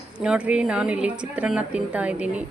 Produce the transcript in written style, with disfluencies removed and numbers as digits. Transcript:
ನೋಡ್ರಿ, ನಾನಿಲ್ಲಿ ಚಿತ್ರಾನ್ನ ತಿಂತಾ ಇದ್ದೀನಿ.